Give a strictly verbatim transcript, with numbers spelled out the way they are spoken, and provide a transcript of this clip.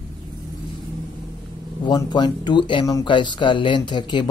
One point two M M का इसका length है केबल।